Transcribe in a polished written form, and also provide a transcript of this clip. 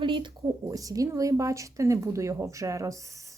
Влітку. Ось він, ви бачите, не буду його вже.